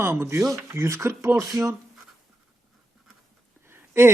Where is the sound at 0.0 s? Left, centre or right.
Right.